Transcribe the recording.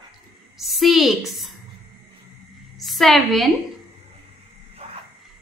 6, 7।